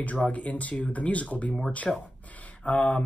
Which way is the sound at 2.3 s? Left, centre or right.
Left.